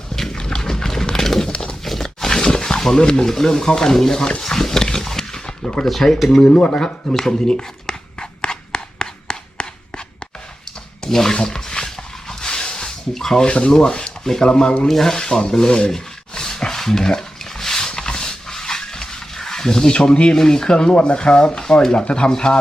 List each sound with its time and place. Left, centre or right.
0.2 s dog: centre
1.8 s roaring cats: centre
4.4 s pig: centre
6.1 s speech: centre
6.4 s speech: left
6.7 s a sound: centre
11.0 s speech: centre
11.3 s a sound: centre
13.5 s speech: left
14.8 s speech: centre
15.9 s dog: centre
20.3 s speech: centre